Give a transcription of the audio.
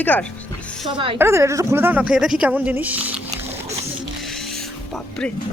কার? সবাই। আরে এটা একটু খুলে দাও না, খেয়ে দেখি কেমন জিনিস। বাপরে।